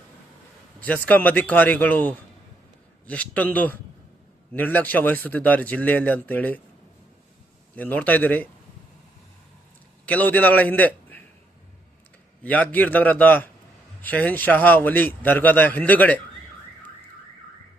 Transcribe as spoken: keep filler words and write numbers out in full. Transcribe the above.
ಜೆಸ್ಕಾಂ ಅಧಿಕಾರಿಗಳು ಎಷ್ಟೊಂದು ನಿರ್ಲಕ್ಷ್ಯ ವಹಿಸುತ್ತಿದ್ದಾರೆ ಜಿಲ್ಲೆಯಲ್ಲಿ ಅಂತೇಳಿ ನೀವು ನೋಡ್ತಾ ಇದ್ದೀರಿ. ಕೆಲವು ದಿನಗಳ ಹಿಂದೆ ಯಾದಗಿರಿ ನಗರದ ಶಹೀನ್ ಶಹಾ ವಲಿ ದರ್ಗಾದ ಹಿಂದುಗಡೆ.